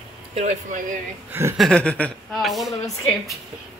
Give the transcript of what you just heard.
Get away from my baby. Oh, one of them escaped.